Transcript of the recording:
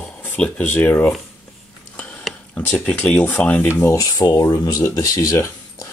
Flipper Zero. And typically you'll find in most forums that this is a